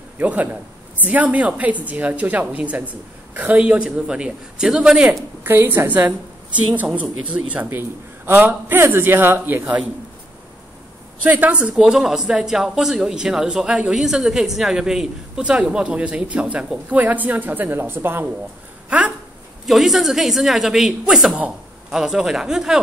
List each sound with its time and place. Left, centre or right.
0.2 s a woman's voice: right
5.4 s a woman's voice: right
11.2 s a woman's voice: right
11.7 s speech: centre; by 18.3 s right
18.9 s speech: centre
19.6 s a woman's voice: centre